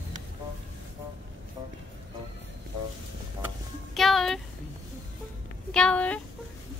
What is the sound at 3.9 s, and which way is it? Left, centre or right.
Music, centre.